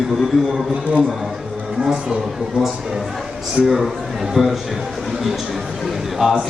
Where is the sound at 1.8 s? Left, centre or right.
Centre.